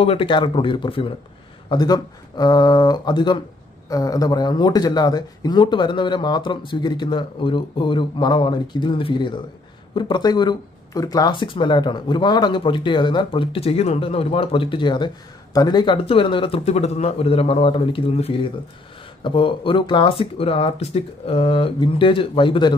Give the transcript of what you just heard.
ക്യാരക്ടറുണ്ട് ഈ ഒരു പെർഫ്യൂമിന്. അധികം എന്താ പറയുക, അങ്ങോട്ട് ചെല്ലാതെ ഇങ്ങോട്ട് വരുന്നവരെ മാത്രം സ്വീകരിക്കുന്ന ഒരു മണമാണ് എനിക്ക് ഇതിൽ നിന്ന് ഫീൽ ചെയ്തത്. ഒരു പ്രത്യേക ഒരു ക്ലാസിക് സ്മെല്ലായിട്ടാണ്. ഒരുപാട് അങ്ങ് പ്രൊജക്റ്റ് ചെയ്യാതെ, എന്നാൽ പ്രൊജക്റ്റ് ചെയ്യുന്നുണ്ട്, എന്നാൽ ഒരുപാട് പ്രൊജക്റ്റ് ചെയ്യാതെ തന്നിലേക്ക് അടുത്ത് വരുന്നവരെ തൃപ്തിപ്പെടുത്തുന്ന ഒരു തരം മണമായിട്ടാണ് എനിക്കിതിൽ നിന്ന് ഫീൽ ചെയ്തത്. അപ്പോൾ ഒരു ക്ലാസിക്, ഒരു artistic vintage vibe തരുന്ന.